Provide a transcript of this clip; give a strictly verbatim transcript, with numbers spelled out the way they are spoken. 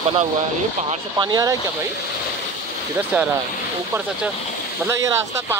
बना हुआ है। ये पहाड़ से पानी आ रहा है क्या भाई? किधर से आ रहा है? ऊपर से। अच्छा, मतलब ये रास्ता।